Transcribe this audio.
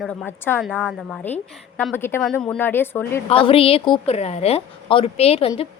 என்னோடய மச்சான் தான் அந்த மாதிரி நம்மக்கிட்ட வந்து முன்னாடியே சொல்லிட்டு அவரையே கூப்பிடுறாரு. அவர் பேர் வந்து.